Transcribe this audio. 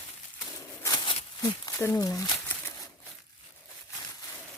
นี่ต้นนี้นะ